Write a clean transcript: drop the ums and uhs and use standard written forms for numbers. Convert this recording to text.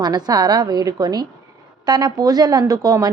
మనసారా వేడుకొని తన పూజలందుకోమని.